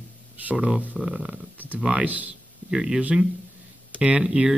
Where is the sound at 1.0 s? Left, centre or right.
Centre.